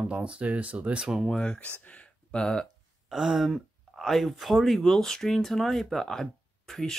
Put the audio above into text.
Downstairs, so this one works. But I probably will stream tonight, but I'm pretty sure.